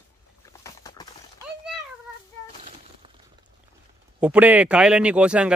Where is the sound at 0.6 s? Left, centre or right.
Centre.